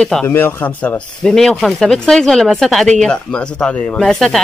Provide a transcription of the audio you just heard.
قطع. ب 105 بس. ب 105. big size ولا مقاسات عادية؟ لا، مقاسات عادية. مقاسات.